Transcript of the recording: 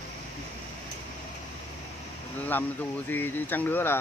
Làm dù gì đi chăng nữa là.